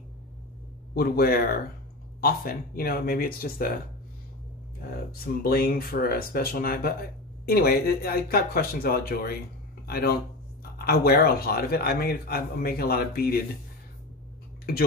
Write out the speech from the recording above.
would wear often. You know, maybe it's just some bling for a special night. But anyway, I got questions about jewelry. I wear a lot of it. I make a lot of beaded jewelry.